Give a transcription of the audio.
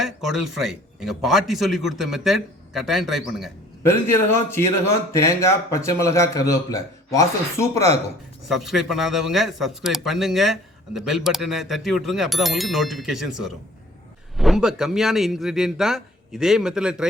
குடல் ஃப்ரை. எங்கள் பாட்டி சொல்லி கொடுத்த மெத்தட், கட்டாயம் ட்ரை பண்ணுங்க. பெருஞ்சீரகம், சீரகம், தேங்காய், பச்சை மிளகாய், கருவேப்பிலை, வாசம் சூப்பராக இருக்கும். சப்ஸ்கிரைப் பண்ணாதவங்க சப்ஸ்கிரைப் பண்ணுங்க. அந்த பெல் பட்டனை தட்டி விட்டுருங்க. அப்போ தான் உங்களுக்கு நோட்டிஃபிகேஷன்ஸ் வரும். ரொம்ப கம்மியான இன்க்ரீடியன்ட் தான். இதே மெத்தடில் ட்ரை.